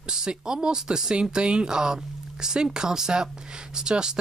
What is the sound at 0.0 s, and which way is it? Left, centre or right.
Speech, centre.